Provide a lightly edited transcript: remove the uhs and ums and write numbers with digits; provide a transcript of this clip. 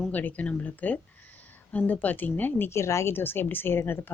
கிடைக்கும் நம்மளுக்கு. வந்து பார்த்திங்கன்னா இன்றைக்கி ராகி தோசை எப்படி செய்கிறங்கிறது.